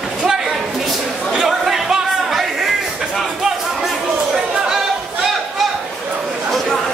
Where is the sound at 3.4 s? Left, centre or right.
Centre.